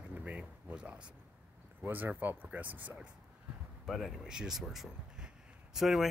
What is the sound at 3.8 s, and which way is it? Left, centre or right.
Speech, centre.